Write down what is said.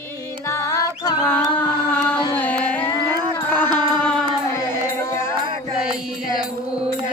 ना खावे। गई।